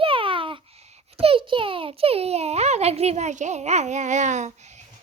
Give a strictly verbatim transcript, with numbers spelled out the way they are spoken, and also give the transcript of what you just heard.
Nie! Ciecie, ciecie, a nagrywa się, a, a, a.